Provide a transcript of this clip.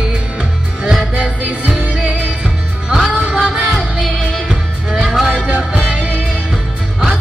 Leteszi szűrét a lova mellé, lehajtja fejét.